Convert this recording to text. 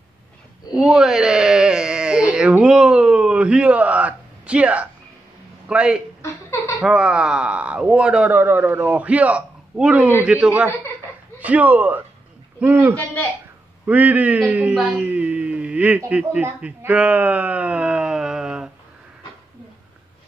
Wih, wow, hiat, cia, klai. Wah, waduh, waduh, waduh, waduh, hiat, waduh, gitu kah? Hiat. Widih. Ikan kumbang.